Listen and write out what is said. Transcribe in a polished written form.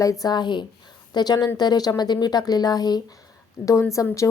आहे. त्याच्यानंतर ह्याच्यामध्ये मी टाकलेलं आहे 2 चमचे.